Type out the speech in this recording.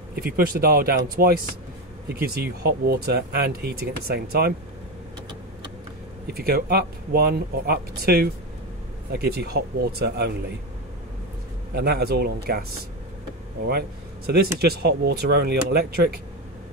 If you push the dial down twice, it gives you hot water and heating at the same time. If you go up one or up two, that gives you hot water only. And that is all on gas. All right, so this is just hot water only on electric.